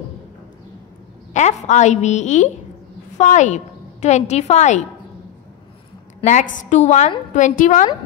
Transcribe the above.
F-I-V-E, 5, 25. Next 2 1, 21.